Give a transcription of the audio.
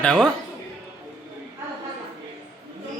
હો.